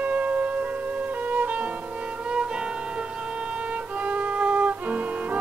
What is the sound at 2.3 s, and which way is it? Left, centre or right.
Music, centre.